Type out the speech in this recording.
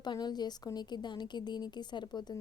పనులు చేసుకోనికి దానికి దీనికి సరిపోతుంది.